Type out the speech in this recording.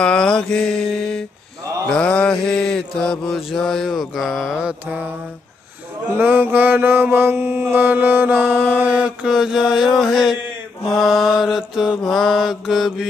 গাহে গাহে তব জয় গাথা। লগন মঙ্গল নায়ক জয় হে ভারত ভাগ্য।